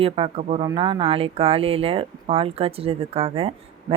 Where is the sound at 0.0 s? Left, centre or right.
Right.